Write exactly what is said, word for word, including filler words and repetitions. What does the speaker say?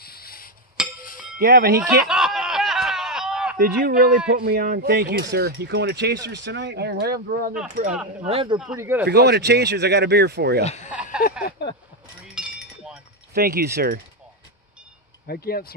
Gavin, he can't. Did you really put me on? Thank you, sir. You going to Chasers tonight? I rammed her on the, I rammed her pretty good. If you're going to Chasers, I got a beer for you. Three, one. Thank you, sir. I can't.